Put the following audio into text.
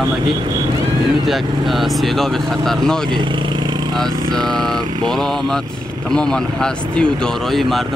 همگی. این یک سیلاب خطرناکی از بالا آمد، تماما هستی و دارایی مردم.